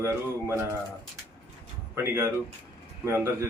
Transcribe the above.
గారు, మన పని గారు, మేమందరూ.